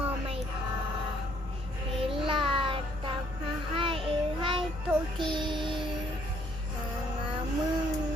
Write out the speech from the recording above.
ไม่ขา เวลาตักให้ให้ทุกที มึง